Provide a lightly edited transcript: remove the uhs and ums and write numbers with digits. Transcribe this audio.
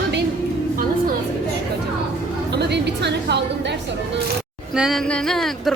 Ama benim ana sanat mı düşük acaba? Ama benim bir tane kaldığım ders var, ondan Ne ne ne ne.